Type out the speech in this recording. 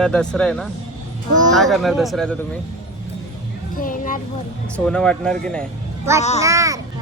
दसरा आहे ना, काय करणार दसऱ्याचं तुम्ही? खेळणार भरपूर. सोनं वाटणार की नाही? वाटणार.